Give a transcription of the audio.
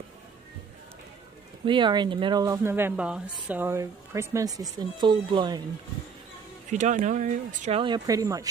We are in the middle of November, so Christmas is in full bloom. If you don't know, Australia pretty much